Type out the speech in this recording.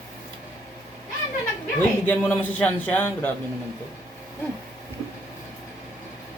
Ano, nagbiyahe? Uy, bigyan mo naman si Shanshan. Grabe naman to.